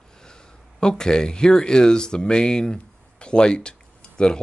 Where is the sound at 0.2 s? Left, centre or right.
Centre.